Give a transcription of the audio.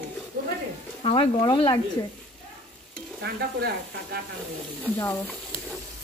আমার গরম লাগছে। যাও।